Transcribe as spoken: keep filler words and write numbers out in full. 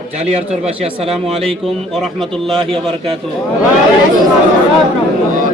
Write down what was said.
জালিয়ারচরবাসী, আসসালামু আলাইকুম ওয়া রাহমাতুল্লাহি ওয়া বারাকাতুহু।